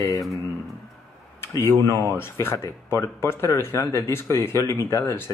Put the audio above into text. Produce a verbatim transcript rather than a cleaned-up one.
Y unos, fíjate, por póster original del disco, edición limitada del